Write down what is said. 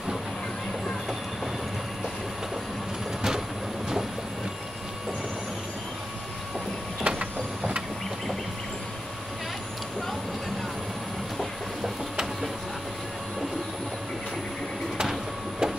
(no speech)